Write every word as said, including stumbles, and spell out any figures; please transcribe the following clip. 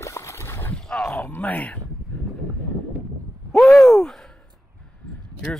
Oh man. Woo! Here's